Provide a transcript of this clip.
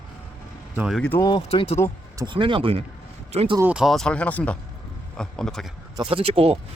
자, 여기도 조인트도 좀 화면이 안 보이네. 조인트도 다 잘 해놨습니다. 아, 완벽하게. 자, 사진 찍고.